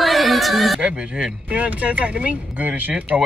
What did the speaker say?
That bitch hitting. You know what it tastes like to me? Good as shit. Oh,